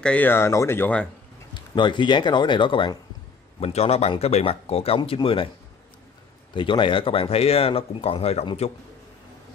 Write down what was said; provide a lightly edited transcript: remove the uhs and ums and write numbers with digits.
Cái nối này vô ha. Rồi khi dán cái nối này đó các bạn, mình cho nó bằng cái bề mặt của cái ống 90 này. Thì chỗ này các bạn thấy nó cũng còn hơi rộng một chút.